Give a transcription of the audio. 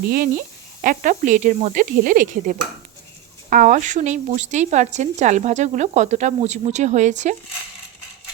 নিয়ে একটা প্লেটের মধ্যে ঢেলে রেখে দেব। আওয়াজ শুনেই বুঝতেই পারছেন চাল ভাজাগুলো কতটা মুচমুচে হয়েছে।